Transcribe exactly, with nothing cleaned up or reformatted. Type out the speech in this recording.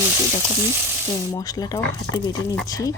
দেখো আমি মশলাটাও হাতে বেটে নিচ্ছি।